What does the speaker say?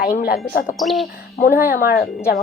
Time লাগবে, ততক্ষণে মনে হয় আমার জামা।